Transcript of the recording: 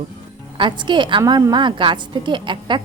আজকে আমার মা গাছ থেকে একটা